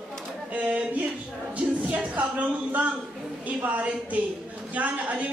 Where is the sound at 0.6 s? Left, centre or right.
Right.